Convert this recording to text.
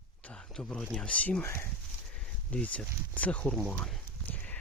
Так, доброго дня всім. Дивіться, це хурма.